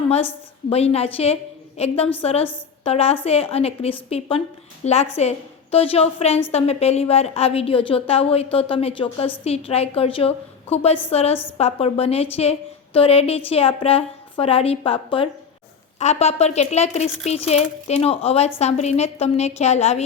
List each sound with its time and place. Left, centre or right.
0.7 s a woman's voice: left